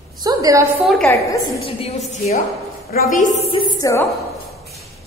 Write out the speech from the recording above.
So there are four characters introduced here. Ravi's sister.